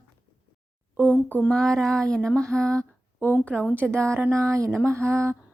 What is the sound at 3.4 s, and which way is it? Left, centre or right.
Speech, left.